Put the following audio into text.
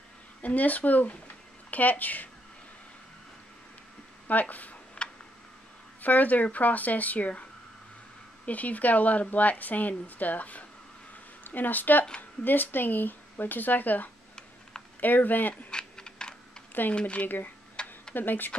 And this will catch, like, further process your, if you've got a lot of black sand and stuff. And I stuck this thingy, which is like a air vent thingamajigger that makes your